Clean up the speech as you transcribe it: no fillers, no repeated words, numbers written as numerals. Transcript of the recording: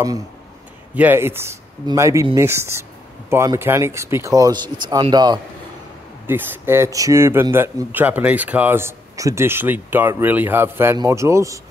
Yeah, it's maybe missed by mechanics because it's under this air tube and that Japanese cars traditionally don't really have fan modules.